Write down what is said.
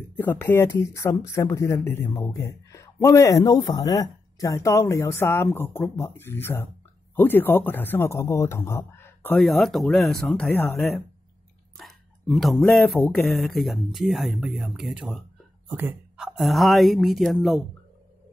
呢個 pair t sample t 咧，你哋冇嘅。One way ANOVA 咧就係當你有三個 group 或以上，好似嗰個頭先我講嗰個同學，佢有一度咧想睇下咧唔同 level 嘅人，唔知係乜嘢，唔記得咗啦。OK，high、medium、low。